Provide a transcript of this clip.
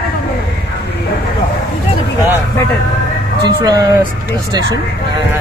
Chinsurah station.